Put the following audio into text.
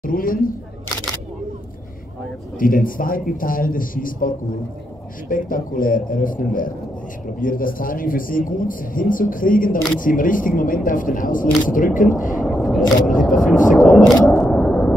Trulien, die den zweiten Teil des Schießparcours spektakulär eröffnen werden. Ich probiere das Timing für Sie gut hinzukriegen, damit Sie im richtigen Moment auf den Auslöser drücken. Ich sagen noch etwa 5 Sekunden.